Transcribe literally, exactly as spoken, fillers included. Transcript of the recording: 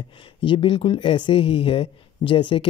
ये बिल्कुल ऐसे ही है जैसे कि।